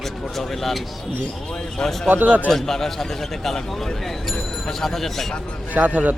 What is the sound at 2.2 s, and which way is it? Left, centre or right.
Speech, right.